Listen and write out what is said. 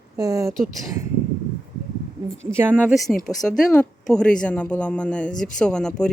Тут я навесні посадила, погризяна була в мене, зіпсована.